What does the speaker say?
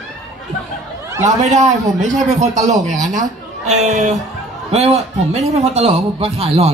เราไม่ได้ผมไม่ใช่เป็นคนตลกอย่างนั้นนะ เออ ไม่ว่าผมไม่ได้เป็นคนตลกผมมาขายหล่อ